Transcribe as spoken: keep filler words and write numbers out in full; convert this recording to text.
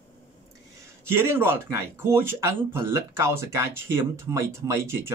ជារៀងរាល់ថ្ងៃខួរឆ្អឹងផលិតកោសិកាឈាមថ្មីថ្មីជា